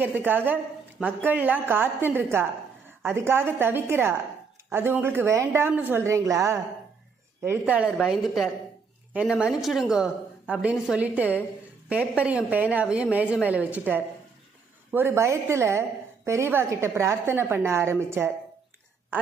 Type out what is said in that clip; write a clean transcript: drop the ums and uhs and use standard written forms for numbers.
க்காக மக்கள்லாம் காத்துன்னு இருக்கா, அதுக்காக தவிக்கிறா, அது உங்களுக்கு வேண்டாம்னு சொல்றீங்களா? எழுத்தாளர் பயந்துட்டார். என்னை மன்னிச்சுடுங்கோ அப்படின்னு சொல்லிட்டு பேப்பரையும் பேனாவையும் மேஜை மேல வச்சுட்டார். ஒரு பயத்துல பெரியவா கிட்ட பிரார்த்தனை பண்ண ஆரம்பிச்சார்.